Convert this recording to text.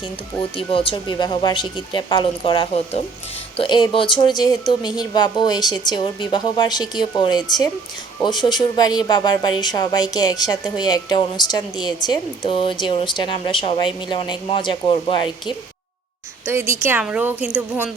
কিন্তু প্রতি বছর বিবাহবার্ষিকীটা পালন করা হতো। তো এই বছর যেহেতু মিহির বাবু এসেছে, ওর বিবাহবার্ষিকীও পড়েছে, ও শ্বশুর বাড়ির বাবার বাড়ির সবাইকে একসাথে হয়ে একটা অনুষ্ঠান দিয়েছে। তো যে অনুষ্ঠানে আমরা সবাই মিলে অনেক মজা করব আর কি। তো এদিকে আমরাও কিন্তু বোন।